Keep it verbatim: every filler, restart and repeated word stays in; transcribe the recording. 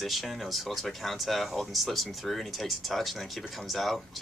It was sort of a counter. Alden slips him through and he takes a touch, and then keeper comes out.